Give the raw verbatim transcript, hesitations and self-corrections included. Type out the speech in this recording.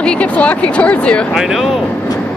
He keeps walking towards you. I know.